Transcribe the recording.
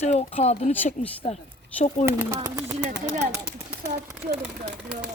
O kanadını çekmişler. Çok oyunlu. Kandı jilete geldi. 2 saat uçuyordu burada.